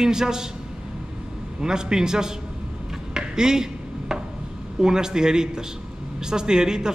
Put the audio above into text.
Pinzas, unas pinzas y unas tijeritas. Estas tijeritas.